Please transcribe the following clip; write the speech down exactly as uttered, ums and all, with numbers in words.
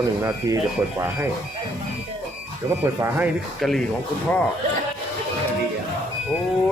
หนึ่งนาทีเดี๋ยวเปิดฝาให้ เดี๋ยวก็เปิดฝาให้นี่กะหรี่ของคุณพ่อ โอ้